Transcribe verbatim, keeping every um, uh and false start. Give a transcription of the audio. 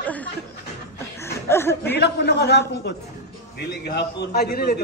Nilak ko na kagapon ko. Dili gahapon. Ay, dili.